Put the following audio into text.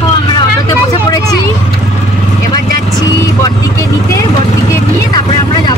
আমরা অটোতে বসে পড়েছি, এবার যাচ্ছি বড়দিকে নিতে, বড়দিকে নিয়ে তারপরে আমরা যাব।